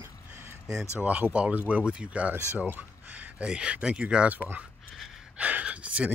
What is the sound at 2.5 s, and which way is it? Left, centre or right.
Speech, right.